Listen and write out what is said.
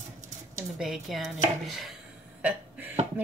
And the bacon and everything.